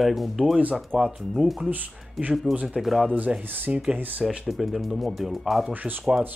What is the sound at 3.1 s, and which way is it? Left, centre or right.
Speech, right.